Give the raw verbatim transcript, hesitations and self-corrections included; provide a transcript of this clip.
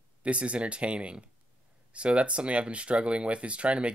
This is entertaining. So that's something I've been struggling with, is trying to make